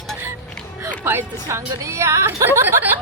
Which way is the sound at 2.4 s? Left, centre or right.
Right.